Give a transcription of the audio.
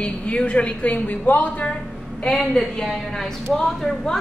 We usually clean with water and the deionized water.